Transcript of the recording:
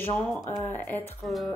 Gens, être